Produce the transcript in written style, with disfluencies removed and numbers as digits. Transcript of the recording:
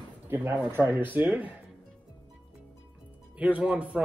Giving that one a try here soon. Here's one from